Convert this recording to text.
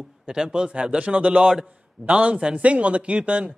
the temples, have darshan of the Lord, dance and sing on the kirtan.